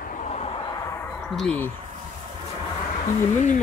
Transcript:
Il est monumental.